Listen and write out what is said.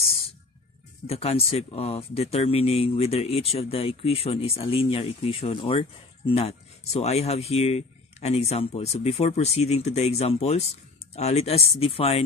The concept of determining whether each of the equation is a linear equation or not. So I have here an example. So before proceeding to the examples, let us define.